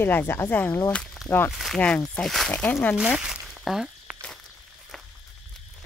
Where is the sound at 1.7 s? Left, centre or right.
Centre.